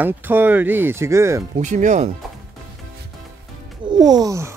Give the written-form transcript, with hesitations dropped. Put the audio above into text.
양털이 지금 보시면 우와.